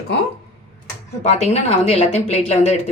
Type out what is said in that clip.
இருக்கும். இப்போ பார்த்தீங்கன்னா நான் வந்து எல்லாத்தையும் பிளேட்டில் வந்து எடுத்து.